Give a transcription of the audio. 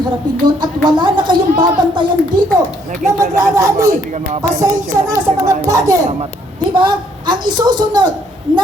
Harapin yun at wala na kayong babantayan dito na magrarally. Pasensya na sa mga vlogger. Di ba? Ang isusunod na